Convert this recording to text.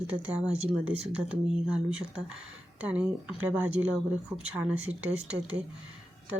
तर त्या भाजीमध्ये सुद्धा तुम्ही हे घालू शकता. त्याने आपल्या भाजीला वगैरे खूप छान अशी टेस्ट येते. तर.